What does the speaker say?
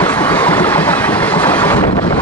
(no speech)